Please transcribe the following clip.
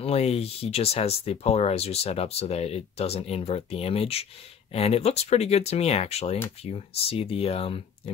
He just has the polarizer set up so that it doesn't invert the image, and it looks pretty good to me actually. If you see the